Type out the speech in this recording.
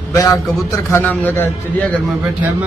भाई आ कबूतर खाना में जगह चिड़ियाघर में बैठे हैं।